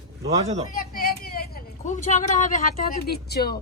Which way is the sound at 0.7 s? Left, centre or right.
Left.